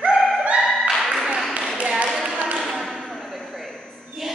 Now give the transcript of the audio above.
Yeah, we're gonna let him run in front of the crates. Yeah.